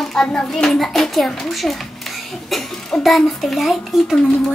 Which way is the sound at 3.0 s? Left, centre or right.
Centre.